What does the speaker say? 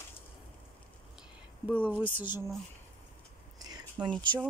Было высажено. Но ничего.